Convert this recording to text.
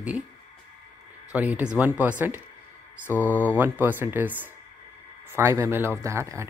Sorry, it is 1%. So 1% is 5 ml of that at